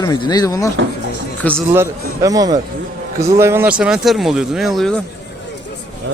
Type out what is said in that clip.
Miydi? Neydi bunlar? Kızıllar. Hem Ömer. Kızıl hayvanlar sementer mi oluyordu? Ne oluyordu?